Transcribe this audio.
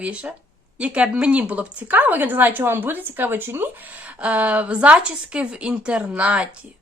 Яке б мені було б цікаво, я не знаю, чи вам буде цікаво чи ні, зачіски в інтернаті.